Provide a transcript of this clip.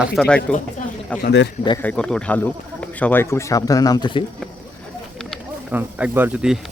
রাস্তাটা একটু আপনাদের দেখাই কত ঢালু। সবাই খুব সাবধানে নামতেছি, কারণ একবার যদি